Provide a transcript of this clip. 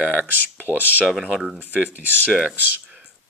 X plus 756